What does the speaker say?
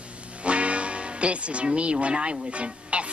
This is me when I was an